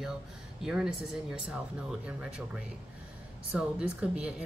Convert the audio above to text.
Uranus is in your South Node in retrograde. So this could be an